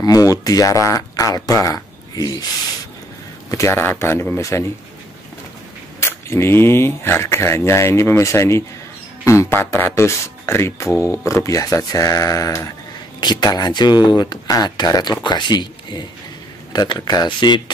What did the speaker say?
Mutiara Alba. Mutiara Alba ini pemirsa ini. Ini harganya ini pemirsa ini Rp400.000 saja. Kita lanjut, ada Red Legasi. Red Legasi.